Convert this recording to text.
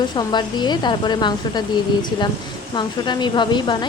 সম্বার দিয়ে তারপরে মাংসটা দিয়ে দিয়েছিলাম। মাংসটা আমি এভাবেই বানাই।